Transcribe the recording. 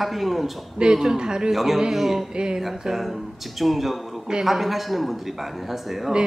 카빙은 조금 네, 좀 다르긴 영역이 해요. 예, 약간 맞아요. 집중적으로 그 네네. 카빙 하시는 분들이 많이 하세요. 네.